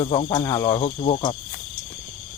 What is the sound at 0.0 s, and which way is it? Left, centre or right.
Speech, centre.